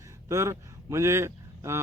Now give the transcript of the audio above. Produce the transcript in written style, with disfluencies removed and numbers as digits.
तर म्हणजे.